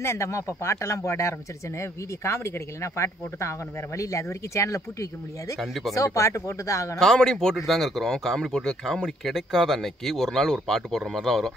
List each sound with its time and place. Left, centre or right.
0.0 s speech: left
5.6 s speech: centre
5.9 s speech: left
7.0 s speech: centre